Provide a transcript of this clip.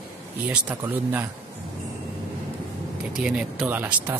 Y esta columna que tiene todas las trazas.